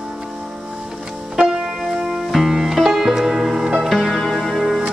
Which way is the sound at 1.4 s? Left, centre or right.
Centre.